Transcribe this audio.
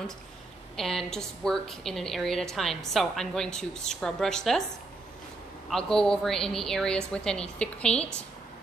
And just work in an area at a time. So I'm going to scrub brush this. I'll go over any areas with any thick paint.